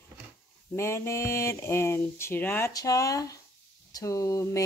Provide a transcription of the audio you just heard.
Mayonnaise and sriracha to make.